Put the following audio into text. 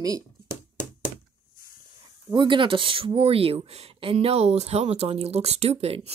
Me. We're gonna destroy you. And no, those helmets on you look stupid.